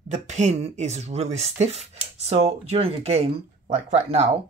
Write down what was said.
The pin is really stiff, so during a game, like right now,